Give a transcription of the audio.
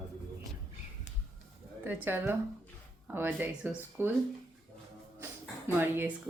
તો ચલો, હવે જઈશું સ્કૂલ, મળીએ સ્કૂલ.